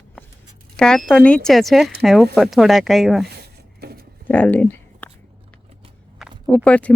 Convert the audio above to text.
Car તો નીચે છે, ઉપર થોડાક આવ્યા ચાલીને ઉપરથી.